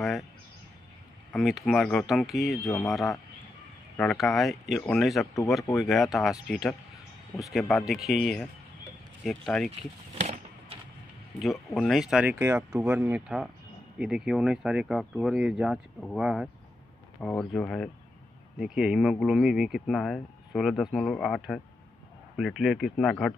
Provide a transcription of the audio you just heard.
है अमित कुमार गौतम की, जो हमारा लड़का है, ये 19 अक्टूबर को ही गया था हॉस्पिटल। उसके बाद देखिए ये है 1 तारीख की, जो 19 तारीख के अक्टूबर में था। ये देखिए 19 तारीख का अक्टूबर ये जांच हुआ है। और जो है देखिए हीमोग्लोबिन भी कितना है, 16.8 है। प्लेटलेट कितना घट।